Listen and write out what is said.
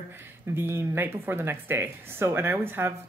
the night before the next day. So, and I always have